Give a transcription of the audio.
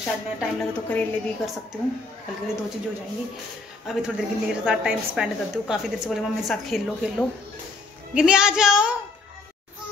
शायद मैं टाइम लगे तो करेले भी कर सकती हूँ, कल के लिए दो चीज़ हो जाएंगी। अभी थोड़ी देर गिन्नी के साथ टाइम स्पेंड करती हूँ। काफ़ी देर से बोले मम्मी के साथ खेल लो खेल लो। गिन्नी आ जाओ।